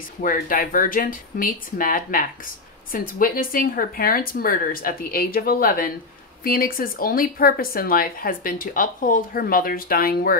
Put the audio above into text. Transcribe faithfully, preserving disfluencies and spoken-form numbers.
Where Divergent meets Mad Max. Since witnessing her parents' murders at the age of eleven, Phoenix's only purpose in life has been to uphold her mother's dying words.